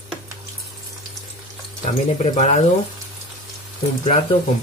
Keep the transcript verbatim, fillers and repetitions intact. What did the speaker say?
También he preparado un plato con